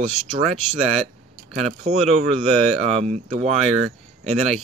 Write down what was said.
Stretch that, kind of pull it over the wire, and then I